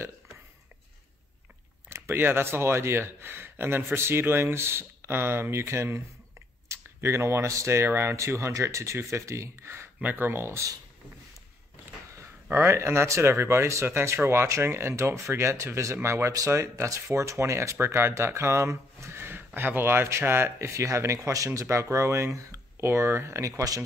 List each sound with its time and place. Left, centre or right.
1.9 s speech: right
12.2 s speech: right